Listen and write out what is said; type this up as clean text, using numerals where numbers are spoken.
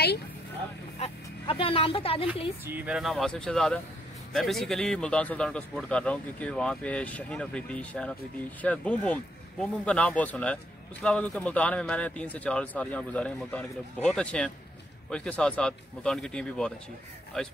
अपना नाम बता दें प्लीज। जी, मेरा नाम आसिफ शहजाद है। मैं बेसिकली मुल्तान सुल्तान को सपोर्ट कर रहा हूँ क्योंकि वहाँ पे शाहीन अफरीदी, शायद boom boom boom boom का नाम बहुत सुना है। उसके अलावा क्योंकि मुल्तान में मैंने 3 से 4 साल यहाँ गुजारे हैं, मुल्तान के लोग बहुत अच्छे हैं और इसके साथ साथ मुल्तान की टीम भी बहुत अच्छी है।